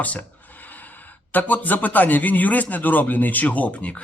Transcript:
Так от запитання, він юрист недороблений чи гопнік?